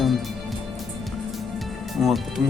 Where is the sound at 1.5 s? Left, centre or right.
Centre.